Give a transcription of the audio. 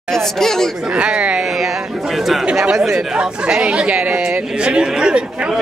All right. That wasn't. I didn't get it.